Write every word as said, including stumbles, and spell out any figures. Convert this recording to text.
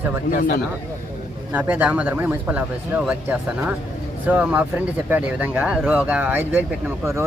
Work చేస్తాను. నా పేరు దామోదరమణి, మున్సిపల్ ఆఫీస్లో వర్క్ చేస్తాను. సో మా ఫ్రెండ్ చెప్పాడు ఈ విధంగా, రో ఒక ఐదు వేలు పెట్టిన. రోజు.